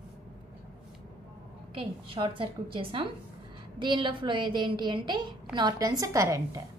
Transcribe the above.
Okay, short circuit చేసాం. దీనిలో flow ఏది ఏంటి అంటే నార్టన్స్ కరెంట్.